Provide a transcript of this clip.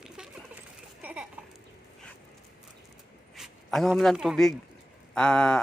Ano mo ng tubig? Ah,